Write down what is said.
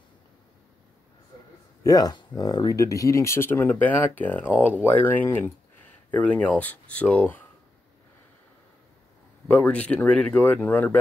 Yeah, redid the heating system in the back and all the wiring and everything else. So, but we're just getting ready to go ahead and run her back.